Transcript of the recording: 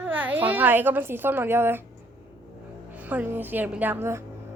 ของไทยก็เป็นสีส้มอย่างเดียวเลย มันมีเสียงเป็นดำด้วย